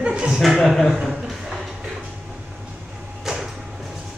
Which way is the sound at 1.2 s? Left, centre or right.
Centre.